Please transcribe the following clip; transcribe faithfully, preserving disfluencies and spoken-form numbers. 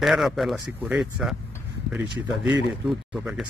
Terra per la sicurezza, per i cittadini e tutto, perché